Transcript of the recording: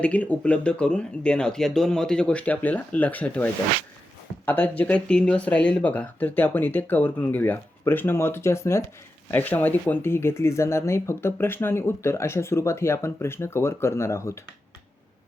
देखील उपलब्ध करून देणार आहोत. या दोन महत्त्वाच्या गोष्टी आपल्याला लक्षात ठेवायच्या आहेत. आता जे काही 3 दिवस राहिलेले बघा, तर ते आपण इथे कव्हर करून घेऊया. प्रश्न महत्त्वाचे असणार आहेत, एक्स्ट्रा माहिती कोणतीही घेतली जाणार नाही, फक्त प्रश्न आणि उत्तर अशा स्वरूपात हे आपण प्रश्न कव्हर करणार आहोत.